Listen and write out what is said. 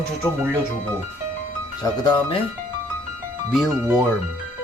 좀 올려주고, 자, 그 다음에 mealworm.